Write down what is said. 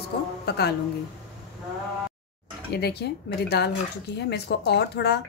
इसको पका लूँगी। ये देखिए मेरी दाल हो चुकी है। मैं इसको और थोड़ा